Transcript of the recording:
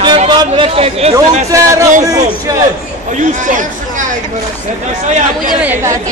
Van, legfeljebb összevesznek a Kongon, a Jusson. A saját Amúgy én megyek át.